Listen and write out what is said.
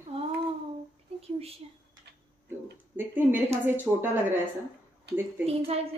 कितना क्यूट है। तो देखते हैं, मेरे ख्याल से छोटा लग रहा है ऐसा, देखते हैं। 3 साल।